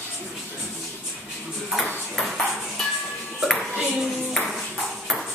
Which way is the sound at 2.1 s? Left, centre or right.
Centre.